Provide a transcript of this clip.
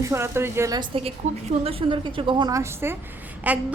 সোনাতরী jewellers থেকে খুব সুন্দর সুন্দর কিছু গহনা আসছে, একদম।